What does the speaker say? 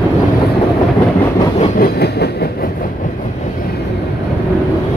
(no speech)